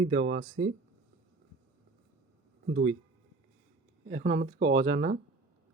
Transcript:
দেওয়া আছে 2। এখন আমাদেরকে অজানা।